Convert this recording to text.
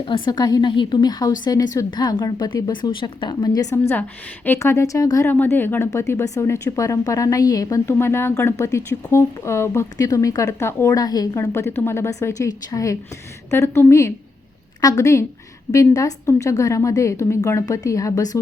असं काही नाही, तुम्ही हौसेने सुद्धा गणपती बसवू शकता. म्हणजे समजा एखाद्याच्या घरामध्ये गणपती बसवण्याची परंपरा नाही आहे, पण तुम्हाला गणपतीची खूप भक्ती तुम्ही करता, ओढ आहे, गणपती तुम्हाला बसवायची इच्छा आहे, तर तुम्ही अगदी बिनधास्त तुमच्या घरामध्ये तुम्ही गणपती हा बसवू.